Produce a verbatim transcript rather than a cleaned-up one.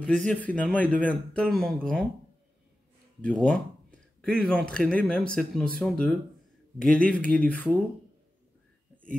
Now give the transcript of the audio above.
Plaisir, finalement, il devient tellement grand du roi qu'il va entraîner même cette notion de Gelif Gelifou.